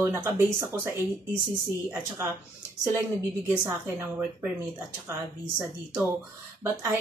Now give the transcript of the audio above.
Naka-base ako sa ECC at saka sila yung nagbibigay sa akin ng work permit at saka visa dito. But I